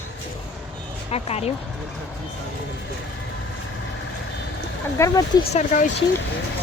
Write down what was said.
આ કાર્યો અગરબત્તી સળગાવે છે.